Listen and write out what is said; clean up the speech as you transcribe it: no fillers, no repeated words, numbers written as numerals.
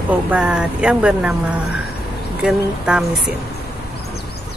Obat yang bernama Gentamicin.